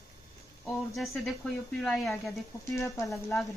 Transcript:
और जैसे देखो यो पीला ही आ गया, देखो पीले पर अलग लाग रहा।